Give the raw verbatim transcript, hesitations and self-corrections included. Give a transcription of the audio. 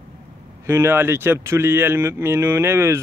Hünâlikebtuliyel mü'minûne ve.